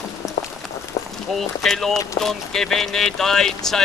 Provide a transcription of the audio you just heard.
Hochgelobt und gebenedeit sei.